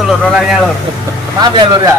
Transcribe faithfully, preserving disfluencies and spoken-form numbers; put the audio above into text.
Lur, orangnya, Lur. Maaf ya, Lur, ya.